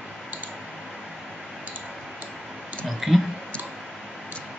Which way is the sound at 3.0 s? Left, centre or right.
Centre.